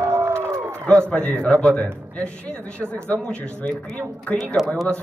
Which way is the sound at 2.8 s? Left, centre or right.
Centre.